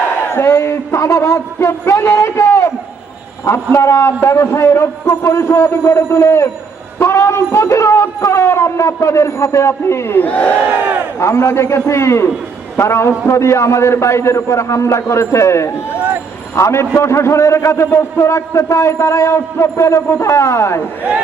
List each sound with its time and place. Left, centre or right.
0.2 s a sound: left
3.4 s a man's voice: left
10.1 s battle cry: left
10.7 s speech: right
11.2 s a man's voice: left